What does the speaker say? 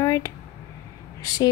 See.